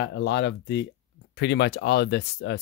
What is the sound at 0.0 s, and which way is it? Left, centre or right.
Speech, left.